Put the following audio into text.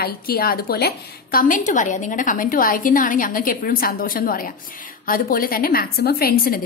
Like ചെയ്യുക, അതുപോലെ comment പറയാ. നിങ്ങളുടെ കമന്റ് വായിക്കുന്നതാണ് ഞങ്ങൾക്ക് എപ്പോഴും സന്തോഷം എന്ന് പറയാം. അതുപോലെ തന്നെ മാക്സിമം ഫ്രണ്ട്സിന്.